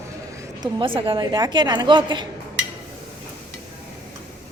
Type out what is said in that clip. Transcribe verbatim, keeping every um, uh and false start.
ತುಂಬ ಸಖತ್ತಾಗಿದೆ. ಯಾಕೆ ನನಗೂ ಓಕೆ.